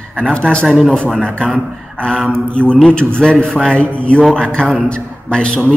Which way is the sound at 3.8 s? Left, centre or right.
Left.